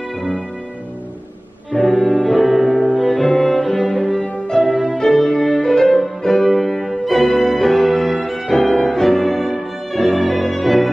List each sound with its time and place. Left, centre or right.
1.8 s music: centre
4.5 s music: centre
6.5 s music: centre
8.5 s music: centre